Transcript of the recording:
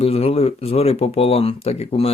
Згори пополам, так як у мене.